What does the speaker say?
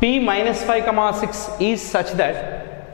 P minus 5 comma 6 is such that.